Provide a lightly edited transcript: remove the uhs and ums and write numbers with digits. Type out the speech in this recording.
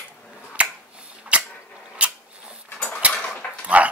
Voilà.